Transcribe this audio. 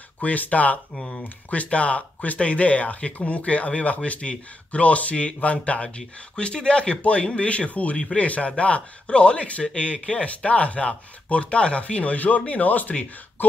questa idea che comunque aveva questi grossi vantaggi. Quest'idea che poi invece fu ripresa da Rolex e che è stata portata fino ai giorni nostri.